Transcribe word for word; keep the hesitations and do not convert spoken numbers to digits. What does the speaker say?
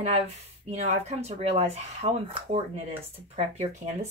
And I've, you know, I've come to realize how important it is to prep your canvas.